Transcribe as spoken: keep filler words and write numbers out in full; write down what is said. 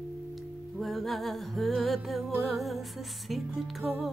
Well, I heard there was a secret chord.